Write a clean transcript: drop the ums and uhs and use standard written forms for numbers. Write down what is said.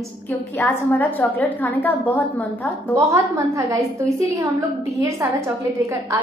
क्योंकि आज हमारा चॉकलेट खाने का बहुत मन था, बहुत मन था गाइस, तो इसीलिए हम लोग ढेर सारा चॉकलेट लेकर आ।